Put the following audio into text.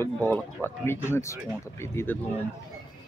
De bola, 4.200 conto a pedida do homem.